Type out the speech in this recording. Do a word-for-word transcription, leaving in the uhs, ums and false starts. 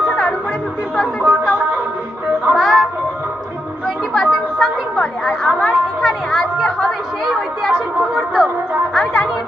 তার উপরে fifteen percent discount বা twenty percent something বলে। আর আমার এখানে আজকে হবে সেই ঐতিহাসিক মুহূর্ত। আমি জানি।